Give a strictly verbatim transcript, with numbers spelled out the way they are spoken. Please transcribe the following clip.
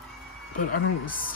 But I don't